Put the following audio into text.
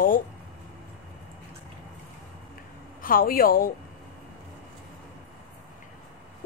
蚝油。